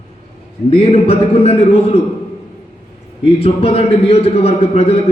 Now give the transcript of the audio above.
నేను బతికున్నన్ని రోజులు ఈ చొప్పదండి నియోజకవర్గ ప్రజలకు.